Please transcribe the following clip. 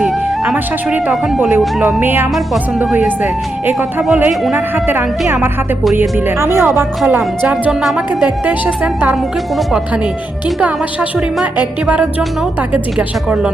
আমার শাশুড়ি তখন বলে উঠল, মেয়ে আমার পছন্দ হয়েছে। এই কথা বলেই ওনার হাতের আংটি আমার হাতে পরিয়ে দিলেন। আমি অবাক হলাম, যার জন্য আমাকে দেখতে এসেছেন তার মুখে কোনো কথা নেই, কিন্তু আমার শাশুড়ি মা একটিবারের জন্য তাকে জিজ্ঞাসা করলো।